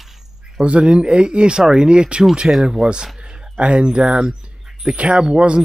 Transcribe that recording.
I was an 8210 it was, and the cab wasn't